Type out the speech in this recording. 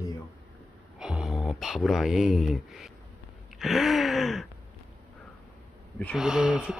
아, 바브라인. 이 친구는.